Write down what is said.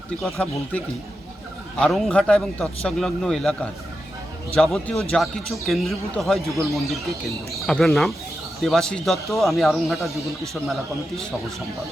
সত্যি কথা বলতে কি, আড়ংঘাটা এবং তৎসংলগ্ন এলাকার যাবতীয় যা কিছু কেন্দ্রীভূত হয় যুগল মন্দিরকে কেন্দ্র করে। আপনার নাম? দেবাশিস দত্ত, আমি আড়ংঘাটা যুগল কিশোর মেলা কমিটির সহ সম্পাদক।